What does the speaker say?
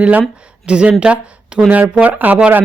নিলাম ডিজাইনটা। তো নেওয়ার পর আবার আমি।